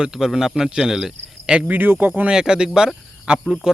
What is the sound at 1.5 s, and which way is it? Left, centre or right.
Speech, right.